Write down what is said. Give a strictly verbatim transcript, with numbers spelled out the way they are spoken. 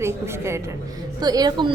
একুশ ক্যারেটের। তো এরকম।